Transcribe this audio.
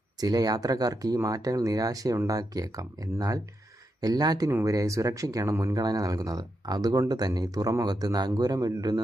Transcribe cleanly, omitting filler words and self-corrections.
ചില യാത്രക്കാർക്ക് ഈ മാറ്റങ്ങൾ നിരാശയുണ്ടാക്കിയേക്കാം. എന്നാൽ എല്ലാറ്റിനുമുപരിയായി സുരക്ഷയ്ക്കാണ് മുൻഗണന നൽകുന്നത്. അതുകൊണ്ട് തന്നെ തുറമുഖത്ത് നങ്കൂരമിടുന്ന.